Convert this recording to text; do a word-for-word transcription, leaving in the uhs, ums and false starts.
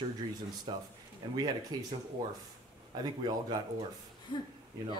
Surgeries and stuff. And we had a case of O R F. I think we all got O R F, you know.